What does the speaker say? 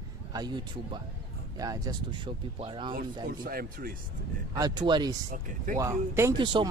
A YouTuber. Yeah, just to show people around. Also, I'm tourist. A tourist. Okay, thank you. Thank you so much.